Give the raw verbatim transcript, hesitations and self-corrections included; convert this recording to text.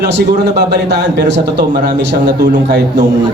Lang siguro nababalitaan, pero sa totoo marami siyang natulong kahit nung.